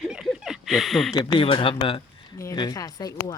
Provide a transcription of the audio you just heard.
เก็บนู่นเก็บนี่มาทำนะ นี่นะคะไส้อั่ว